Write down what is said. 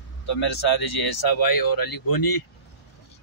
तो मेरे साथ है जी ऐसा भाई और अली गोनी।